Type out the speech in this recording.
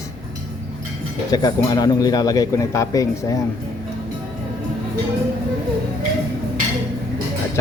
At saka kung ano-anong linalagay ko ng toppings. Ayan. At